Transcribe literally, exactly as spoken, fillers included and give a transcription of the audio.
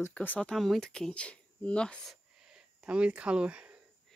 Porque o sol tá muito quente. Nossa, tá muito calor.